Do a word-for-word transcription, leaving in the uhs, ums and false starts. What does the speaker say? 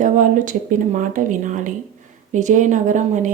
పెద్దవాళ్ళు చెప్పిన మాట వినాలి. విజయనగరం అనే.